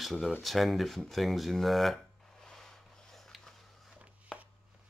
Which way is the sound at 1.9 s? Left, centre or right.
Centre.